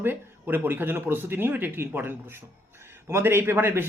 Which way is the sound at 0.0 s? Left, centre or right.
Right.